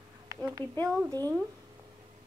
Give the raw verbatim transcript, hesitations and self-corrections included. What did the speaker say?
You'll be building.